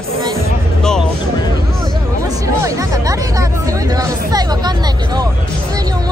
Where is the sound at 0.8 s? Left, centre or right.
Centre.